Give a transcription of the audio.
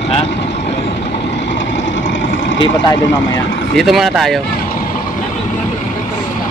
Ha? Lipat tayo doon mamaya. Dito muna tayo.